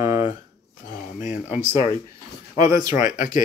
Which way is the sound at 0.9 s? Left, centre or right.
Left.